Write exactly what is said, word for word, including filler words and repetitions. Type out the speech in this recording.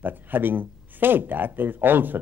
But having said that, there is also